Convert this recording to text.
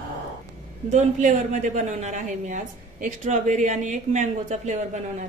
दोन फ्लेवरमध्ये बनवणार आहे मी आज, एक स्ट्रॉबेरी आणि एक मँगोचा फ्लेवर बनवणार.